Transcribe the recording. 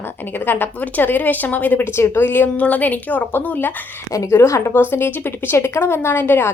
എനിക്കത് കണ്ടപ്പോൾ ഒരു ചെറിയൊരു വിഷമം, ഇത് പിടിച്ച് കിട്ടുമോ ഇല്ലയോ എന്നുള്ളത് എനിക്ക് ഉറപ്പൊന്നുമില്ല. എനിക്കൊരു 100% പിടിപ്പിച്ചെടുക്കണമെന്നാണ് എന്റെ ഒരു.